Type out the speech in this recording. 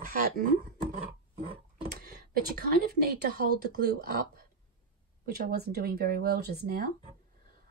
pattern, but you kind of need to hold the glue up, which I wasn't doing very well just now.